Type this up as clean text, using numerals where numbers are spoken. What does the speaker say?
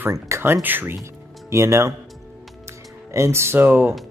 Country, you know? And so